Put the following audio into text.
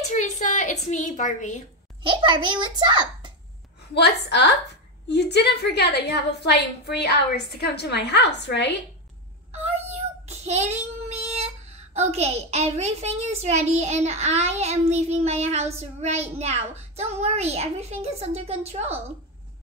Teresa, it's me, Barbie. Hey Barbie, what's up? What's up? You didn't forget that you have a flight in 3 hours to come to my house, right? Are you kidding me? Okay, everything is ready and I am leaving my house right now. Don't worry, everything is under control.